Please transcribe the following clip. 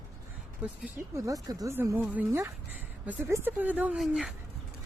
Поспішіть, будь ласка, до замовлення. Особисте повідомлення.